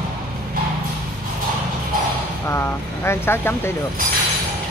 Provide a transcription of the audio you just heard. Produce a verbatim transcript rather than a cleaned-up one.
À, sáu chấm thì được.